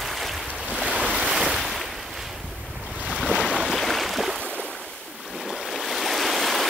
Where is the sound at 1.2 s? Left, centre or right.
Centre.